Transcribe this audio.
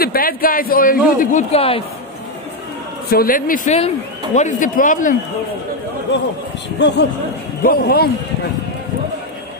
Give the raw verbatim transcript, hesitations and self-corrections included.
The bad guys or are you the good guys? So let me film. What is the problem? Go home. Go home. Go home.